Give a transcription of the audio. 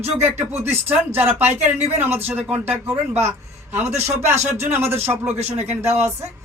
যোগ্য একটা প্রতিষ্ঠান। যারা পাইকারি নেবেন আমাদের সাথে কন্ট্যাক্ট করবেন বা আমাদের শপে আসার জন্য আমাদের শপ লোকেশন এখানে দেওয়া আছে।